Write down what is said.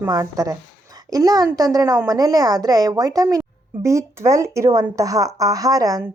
ಮಾಡ್ತಾರೆ. ಇಲ್ಲ ಅಂತಂದರೆ ನಾವು ಮನೆಯಲ್ಲೇ ಆದರೆ ವೈಟಮಿನ್ B12 ಇರುವಂತಹ ಆಹಾರ.